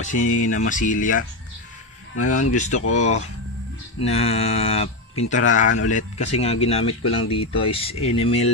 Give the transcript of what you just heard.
Kasi na masilya. Ngayon gusto ko na pinturahan ulit kasi nga ginamit ko lang dito is enamel.